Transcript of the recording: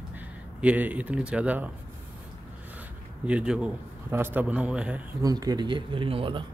ये इतनी ज़्यादा ये जो रास्ता बना हुआ है रूम के लिए गलियों वाला।